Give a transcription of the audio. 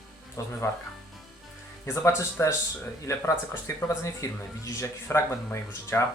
To zmywarka. Nie zobaczysz też, ile pracy kosztuje prowadzenie firmy. Widzisz jakiś fragment mojego życia.